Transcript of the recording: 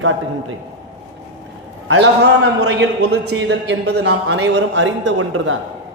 காட்டுகின்றேன். அழகான முறையில் ஒது செய்தல் என்பது நாம் அனைவரும் அறிந்த ஒன்றுதான்.